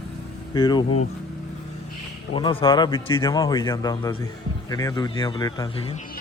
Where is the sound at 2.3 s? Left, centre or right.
Centre.